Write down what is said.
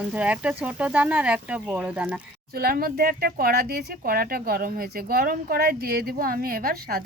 বন্ধুরা, একটা ছোট দানা আর একটা বড় দানা। চুলার মধ্যে একটা কড়া দিয়েছি, কড়াটা গরম হয়েছে। গরম কড়াই দিয়ে দিব আমি এবার সাদা।